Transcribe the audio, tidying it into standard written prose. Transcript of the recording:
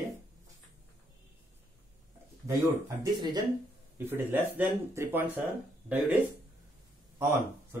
Diode at this region, if it is less than 3.7, diode is on. So